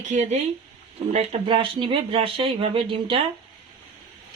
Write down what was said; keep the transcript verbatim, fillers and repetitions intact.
দেখিয়ে দেই, তোমরা একটা ব্রাশ নিবে, ব্রাশে এইভাবে ডিমটা।